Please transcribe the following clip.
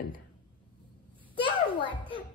That one.